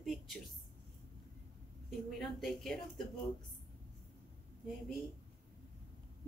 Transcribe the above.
Pictures. If we don't take care of the books, maybe.